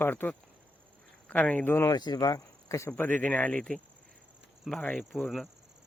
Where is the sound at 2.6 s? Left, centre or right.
Left.